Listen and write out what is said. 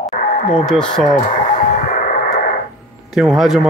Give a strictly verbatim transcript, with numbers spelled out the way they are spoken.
Bom, pessoal, tem um rádio.